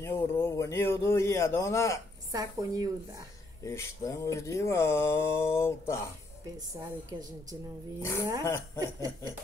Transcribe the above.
Senhor Rovonildo e a dona Saconilda. Estamos de volta. Pensaram que a gente não vinha.